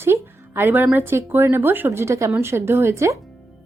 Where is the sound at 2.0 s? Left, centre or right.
Right.